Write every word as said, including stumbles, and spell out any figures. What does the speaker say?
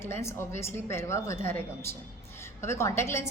Lens obviously પહેરવા વધારે ગમશે. હવે કોન્ટેક્ટ લેન્સ.